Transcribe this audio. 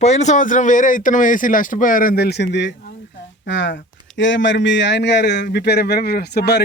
పోయిన సంవత్సరం వేరే ఇత్తనం వేసి నష్టపోయారని తెలిసింది. ఏ మరి మీ ఆయన గారు, మీ పేరు ఏం పేరు? సుబ్బారెడ్డి.